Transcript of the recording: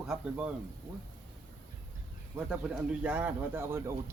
ขับเป็นบ่โอ้ย ว่าแต่เพิ่นอนุญาตว่าแต่เพิ่นเอา